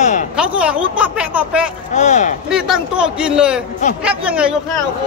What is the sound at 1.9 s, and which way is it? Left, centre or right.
Speech, left.